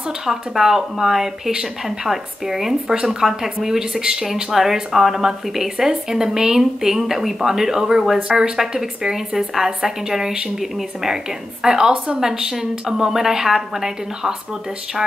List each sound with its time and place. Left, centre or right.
0.2 s speech: centre
8.2 s speech: right